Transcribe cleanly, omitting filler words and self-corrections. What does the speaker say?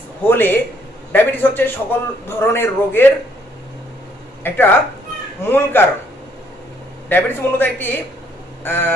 হলে ডায়াবেটিস হচ্ছে সকল ধরনের রোগের একটা মূল কারণ। ডায়াবেটিস মূলত একটি